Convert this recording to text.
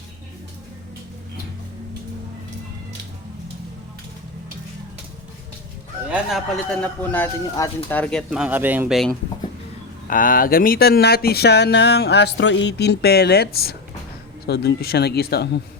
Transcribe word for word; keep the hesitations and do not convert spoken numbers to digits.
Ayan, napalitan na po natin yung ating target, mga kabengbeng. Ah, gamitan natin siya ng Astro eighteen pellets. So, dun ko siya nag-start.